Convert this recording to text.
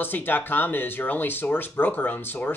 Realestate.com is your only source, broker-owned source.